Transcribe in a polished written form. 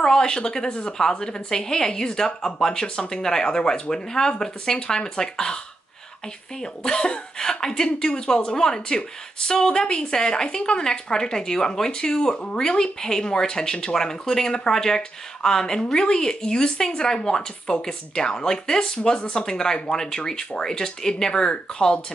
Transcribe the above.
Overall, I should look at this as a positive and say, hey, I used up a bunch of something that I otherwise wouldn't have, but at the same time, it's like, ugh, I failed. I didn't do as well as I wanted to. So that being said, I think on the next project I do, I'm going to really pay more attention to what I'm including in the project, and really use things that I want to focus down. Like this wasn't something that I wanted to reach for. It never called to